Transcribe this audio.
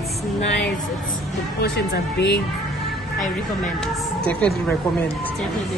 It's nice. The portions are big. I recommend this. Definitely recommend. Definitely.